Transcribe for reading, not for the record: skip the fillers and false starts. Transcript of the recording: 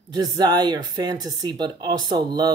Desire, fantasy, but also love.